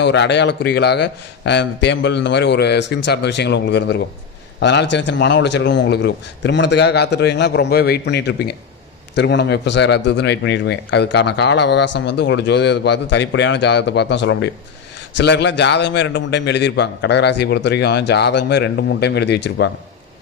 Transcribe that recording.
ஒரு அடையாள குறிகளாக தேம்பல் இந்த மாதிரி ஒரு ஸ்கின் சார்ந்த விஷயங்கள் உங்களுக்கு இருந்திருக்கும். அதனால் சின்ன சின்ன மன உளைச்சல்களும் உங்களுக்கு இருக்கும். திருமணத்துக்காக காத்துட்டு இருக்கீங்களா, இப்போ ரொம்பவே வெயிட் பண்ணிகிட்டு இருப்பீங்க. திருமணம் எப்போ சார் அது இதுன்னு வெயிட் பண்ணிட்டு இருப்பீங்க. அதுக்கான கால அவகாசம் வந்து உங்களோட ஜோதிடத்தை பார்த்து தனிப்படையான ஜாதகத்தை பார்த்து தான் சொல்ல முடியும். சிலருக்குலாம் ஜாதகமே 2-3 டைம் எழுதியிருப்பாங்க. கடகராசியை பொறுத்த வரைக்கும் ஜாதகமே 2-3 டைம் எழுதி வச்சுருப்பாங்க.